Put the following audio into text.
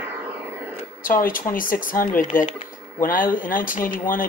Atari 2600 that when in 1981, I